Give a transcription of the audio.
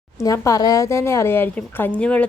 ഞാൻ പറയാതെ തന്നെ അറിയാമായിരിക്കും കഞ്ഞിവെള്ളം.